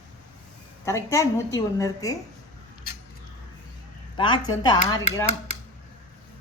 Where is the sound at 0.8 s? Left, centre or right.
Centre.